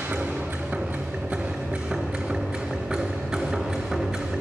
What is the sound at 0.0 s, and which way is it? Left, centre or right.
Music, right.